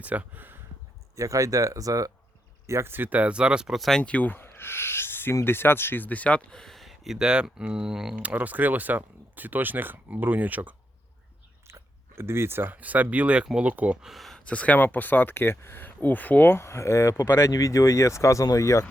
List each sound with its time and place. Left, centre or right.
0.0 s speech: right
1.1 s speech: right
2.6 s speech: right
2.9 s speech: right; by 3.8 s centre
3.8 s speech: centre
4.0 s speech: left
4.4 s owl: left
5.5 s speech: left
6.5 s speech: centre
8.2 s speech: right
11.7 s speech: right
14.0 s speech: centre
14.3 s speech: left
17.5 s speech: left